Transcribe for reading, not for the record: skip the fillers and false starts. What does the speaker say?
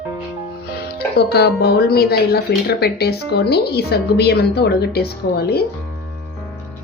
ఒక బౌల్ మీద ఇలా ఫిల్టర్ పెట్టేసుకొని ఈ సగ్గుబియ్యం అంతా ఉడగట్టేసుకోవాలి.